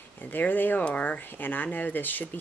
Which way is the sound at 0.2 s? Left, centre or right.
Left.